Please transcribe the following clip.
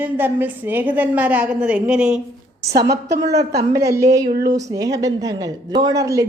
തമ്മിൽ സ്നേഹിതന്മാരാകുന്നത് എങ്ങനെ? സമത്വമുള്ളവർ തമ്മിലല്ലേയുള്ളൂ സ്നേഹബന്ധങ്ങൾ. ദ്രോണർ.